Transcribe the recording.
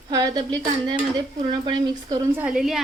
हळद आपली कांद्यामध्ये पूर्णपणे मिक्स करून झालेली आहे.